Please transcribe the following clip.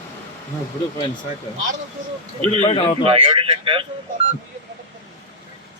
ಬಿಡು, ಸಾಕು.